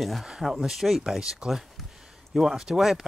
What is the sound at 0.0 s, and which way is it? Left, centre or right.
Speech, centre.